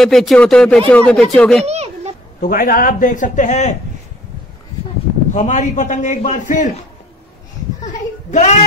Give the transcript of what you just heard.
पीछे होते हुए, पीछे हो गए, पीछे हो गए। तो गाइस आप देख सकते हैं हमारी पतंग एक बार फिर।